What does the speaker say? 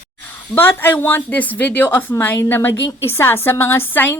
But I want this video of mine na maging isa sa mga sign.